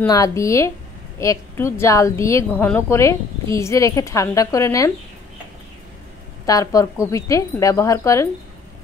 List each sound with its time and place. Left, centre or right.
0.0 s a woman's voice: centre
6.4 s a woman's voice: centre